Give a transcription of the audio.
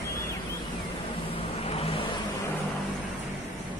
(no speech)